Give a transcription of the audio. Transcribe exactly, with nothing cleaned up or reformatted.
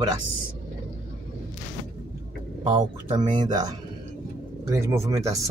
Palco também da grande movimentação.